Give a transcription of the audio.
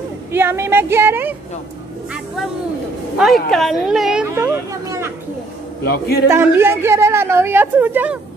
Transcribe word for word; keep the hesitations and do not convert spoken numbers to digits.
¿Y a mí me quiere? No. A todo el mundo. Ay, qué lindo. ¿La quiere? ¿También quiere la novia suya?